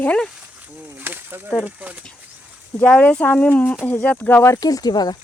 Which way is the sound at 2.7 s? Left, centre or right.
Centre.